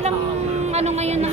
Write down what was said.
Ano ngayon ng